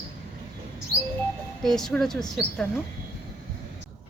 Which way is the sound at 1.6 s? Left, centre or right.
Centre.